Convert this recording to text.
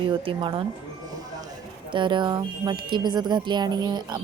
होती म्हणून. तर मटकी भिजत घातली आणि.